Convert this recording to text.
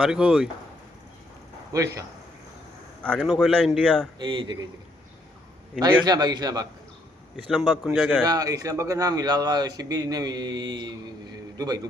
বাড়ি কই? উড়িষ্যা। আগে নো কইলা ইন্ডিয়া। এই জায়গায়, এই জায়গায়। ইন্ডিয়া। ইসলামবাগ, ইসলামবাগ। ইসলামবাগ কোন জায়গায়? ইসলামবাগের নাম লাল শিবির নেমি দুবাই।